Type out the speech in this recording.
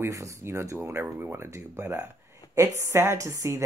We was, you know, doing whatever we want to do. But it's sad to see that.